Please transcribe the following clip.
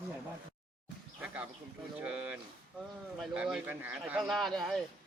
จะกลับบังคมทูลเชิญ ไม่รู้ แต่มีปัญหา ไอ้ข้างหน้าเนี่ยให้